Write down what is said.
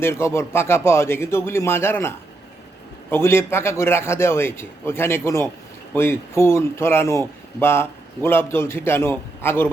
কবর পাকা পাওয়া যায়, কিন্তু ওগুলি মাজার না, ওগুলি পাকা করে রাখা দেওয়া হয়েছে। ওইখানে কোনো ওই ফুল ছড়ানো বা গোলাপ জল ছিটানো, আগর।